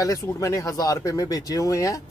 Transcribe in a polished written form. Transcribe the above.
पहले सूट मैंने 1000 रुपए में बेचे हुए हैं।